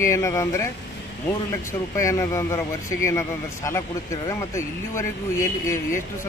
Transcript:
ಏನದ ಅಂದರೆ 3 ಲಕ್ಷ ರೂಪಾಯಿ ಏನದ ಅಂದ್ರೆ ವರ್ಷಕ್ಕೆ ಏನದ ಅಂದ್ರೆ ಸಾಲ ಕೊಡುತ್ತಿದ್ದಾರೆ. ಮತ್ತು ಇಲ್ಲಿವರೆಗೂ ಎಲ್ಲಿ ಎಷ್ಟು ಸಲ.